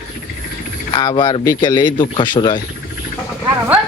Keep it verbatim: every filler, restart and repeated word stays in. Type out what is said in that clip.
আবার বিকেলেই দুঃখ শুরু হয়।